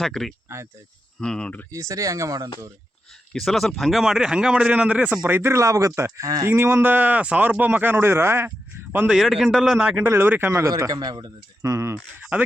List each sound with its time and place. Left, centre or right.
0.0 s a man's voice: centre
0.4 s speech: right
1.2 s speech: centre
1.7 s a man's voice: right
3.3 s a man's voice: centre
5.3 s a man's voice: right
9.0 s a man's voice: centre
10.1 s speech: right
10.5 s a man's voice: right
12.2 s speech: centre